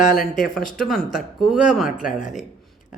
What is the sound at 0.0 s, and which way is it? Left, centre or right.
Speech, left.